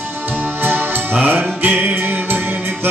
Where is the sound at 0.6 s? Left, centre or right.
Right.